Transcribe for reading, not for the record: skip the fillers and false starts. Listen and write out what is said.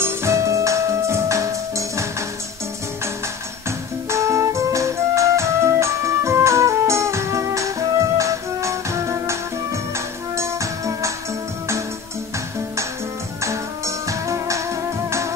(no speech)